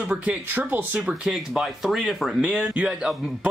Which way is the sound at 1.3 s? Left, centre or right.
Centre.